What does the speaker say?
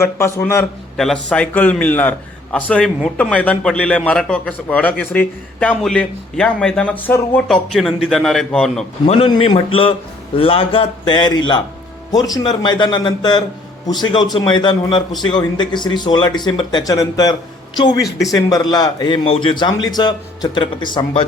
गटपास होणार त्याला सायकल मिळणार. असं हे मोठं मैदान पडलेलं आहे मराठवाडा केसरी. त्यामुळे या मैदानात सर्व टॉपचे नंदी जाणार आहेत भावांनो. म्हणून मी म्हटलं लागा तयारीला. फॉर्च्युनर मैदानानंतर पुसेगावचं मैदान होणार, पुसेगाव हिंदकेसरी 16 डिसेंबर. त्याच्यानंतर 24 डिसेंबरला हे मौजे जांभलीचं छत्रपती संभाजी.